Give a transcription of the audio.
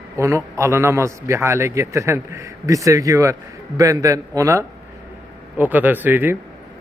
Onu alınamaz bir hale getiren bir sevgi var benden ona. O kadar söyleyeyim.